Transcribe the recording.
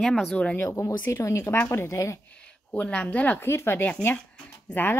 Nhé, mặc dù là nhựa composite thôi nhưng các bác có thể thấy này, khuôn làm rất là khít và đẹp nhé. Giá là.